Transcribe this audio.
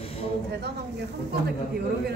너무 대단한 게 한 번에 그렇게 여러 개를.